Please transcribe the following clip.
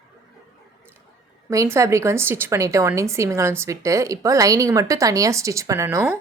Main fabric வந்து stitch பண்ணிவிட்டேன் 1 inch seaming allowance விட்டு. இப்போ லைனிங் மட்டும் தனியாக ஸ்டிச் பண்ணணும்.